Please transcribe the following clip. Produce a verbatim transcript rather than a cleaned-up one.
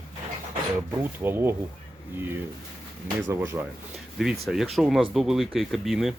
е, бруд, вологу і не заважає. Дивіться, якщо у нас до великої кабіни.